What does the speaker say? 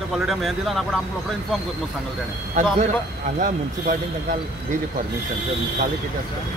Already हें दिलां ना, पूण आमकां रोखडें इन्फॉर्म करता म्हूण सांगलें तेणें. आनी जर हांगा मुन्सिपालिटीन तांकां दिली परमिशन तर मुखाल्लें कितें आसा?